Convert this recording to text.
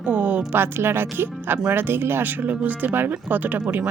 ও পাতলা রাখি। আপনারা দেখলে আসলে বুঝতে পারবেন কতটা পরিমাণ।